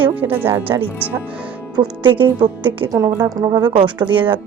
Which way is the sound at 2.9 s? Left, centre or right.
Right.